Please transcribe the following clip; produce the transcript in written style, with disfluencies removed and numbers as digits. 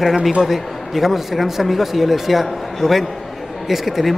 Gran amigo llegamos a ser grandes amigos y yo le decía, Rubén, es que tenemos